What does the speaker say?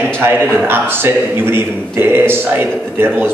Agitated and upset that you would even dare say that the devil is